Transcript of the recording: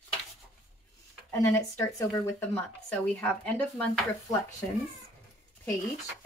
And then it starts over with the month. So we have end of month reflections page.